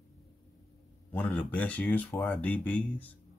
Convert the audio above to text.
One of the best years for our DBs.